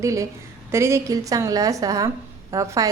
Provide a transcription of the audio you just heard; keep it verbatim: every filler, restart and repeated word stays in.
दिले तरी देखील चांगला असा हा फायदा.